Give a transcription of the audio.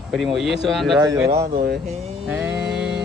Primo Jesus anda Mira, llorando,.